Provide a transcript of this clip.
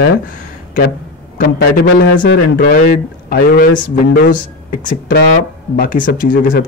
है। कंपैटिबल है sir Android, iOS, Windows etcetera, बाकी सब चीज़ों के साथ।